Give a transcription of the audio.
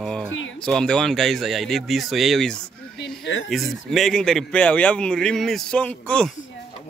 Oh. So I'm the one, guys. I did this. So Yeyo is making the repair. We have Murimi Sonko.